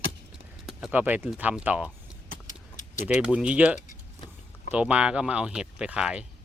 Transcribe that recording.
แล้วก็ไปทำต่อ จะได้บุญเยอะๆโตมาก็มาเอาเห็ดไปขาย